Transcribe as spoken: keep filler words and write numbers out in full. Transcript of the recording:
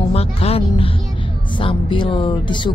Makan sambil disuguhkan.